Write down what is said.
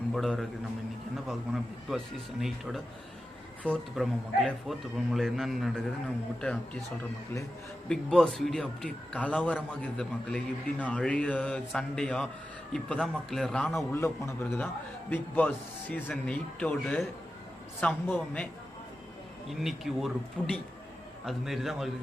அன்போட வரக்கு நம்ம இன்றைக்கி என்ன பார்க்க போனால், Bigg Boss season 8ஓட fourth promo மக்களே. ஃபோர்த்து ப்ரோமோவில் என்னென்ன நடக்குதுன்னு நான் உங்கள்கிட்ட அப்படியே சொல்கிற மக்களே. Bigg Boss video அப்படியே கலவரமாக இருக்குது மக்களே. எப்படின்னா அழிய சண்டையா. இப்போ தான் மக்களே, ராணா உள்ளே போன பிறகு தான் Bigg Boss season 8ஓட சம்பவமே இன்னைக்கு ஒரு புடி அதுமாரி தான் வருது.